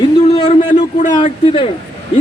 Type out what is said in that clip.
ಹಿಂದುಳಿದವರ ಮೇಲೂ ಕೂಡ ಆಗ್ತಿದೆ.